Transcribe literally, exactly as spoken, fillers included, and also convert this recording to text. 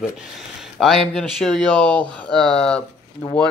But I am gonna show y'all uh, what.